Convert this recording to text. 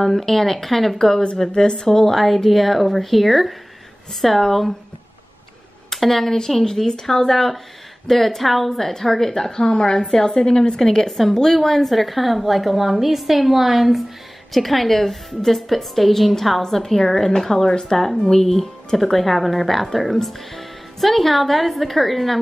And it kind of goes with this whole idea over here. So, and then I'm gonna change these towels out. The towels at Target.com are on sale, so I think I'm just gonna get some blue ones that are kind of like along these same lines to kind of just put staging towels up here in the colors that we typically have in our bathrooms. So anyhow, that is the curtain.